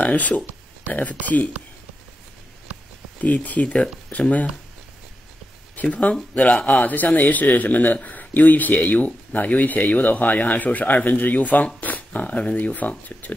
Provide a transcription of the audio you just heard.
函数 ft dt 的什么呀？平方，对了啊，这相当于是什么呢？u 一撇 u，那 u 一撇 u 的话，原函数是二分之 u 方啊，二分之 u 方就。